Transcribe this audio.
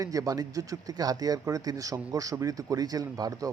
যে বাণিজ্য চুক্তিকে হাতিয়ার করে তিনি সংঘর্ষ বিরতি করিয়েছিলেন ভারত ও।